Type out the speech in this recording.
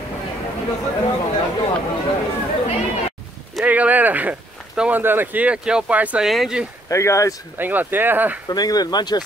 E aí, galera, estamos andando aqui, aqui é o parça Andy. Hey guys. Da Inglaterra. From England, Manchester.